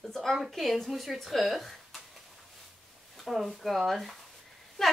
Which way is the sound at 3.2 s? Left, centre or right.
Centre.